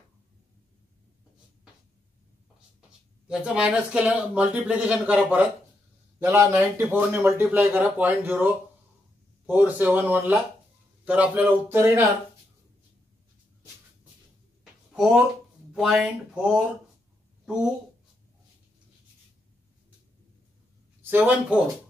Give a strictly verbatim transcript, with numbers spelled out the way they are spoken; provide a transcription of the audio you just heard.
याचं मायनस केलं, मल्टिप्लिकेशन करा परत, याला नाईन्टी फोरने मल्टिप्लाय करा point zero four सेवन वनला, तर आपल्याला उत्तर येणार four point four two seven four.